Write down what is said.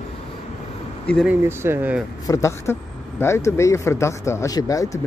Iedereen is verdachte. Buiten ben je verdachte. Als je buiten bent.